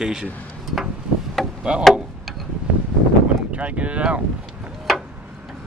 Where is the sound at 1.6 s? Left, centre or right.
Right.